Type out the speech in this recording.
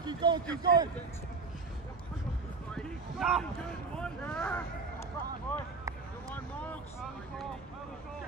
Keep going, keep going.